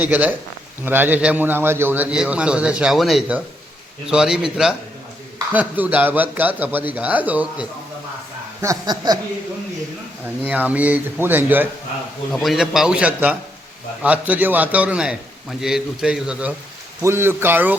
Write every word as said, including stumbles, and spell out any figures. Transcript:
केलं आहे राजेश आहे म्हणून आम्हाला जेवणाची एक माणसाचा श्रावण आहे इथं. सॉरी मित्रा, तू डाळ भात खा, चपाती खा. हा, ओके. आणि आम्ही इथे फुल एन्जॉय. आपण इथे पाहू शकता आजचं जे वातावरण आहे, म्हणजे दुसऱ्या दिवसाचं फुल काळोख.